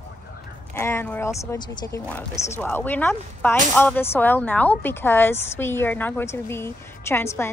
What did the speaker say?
And we're also going to be taking more of this as well. We're not buying all of the soil now because we are not going to be transplanting.